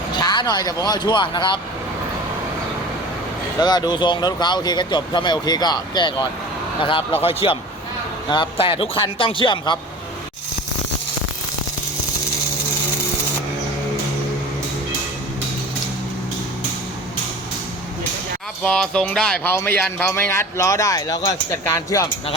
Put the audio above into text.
ช้าหน่อยแต่ผมว่าชัวร์นะครับ แล้วก็ดูทรงแล้วลูกค้าโอเคก็จบถ้าไม่โอเคก็แก้ก่อนนะครับแล้วค่อยเชื่อม นะครับ แต่ทุกคันต้องเชื่อมครับ ครับพอทรงได้เพลาไม่ยันเพลาไม่งัดล้อได้แล้วก็จัดการเชื่อมนะครับ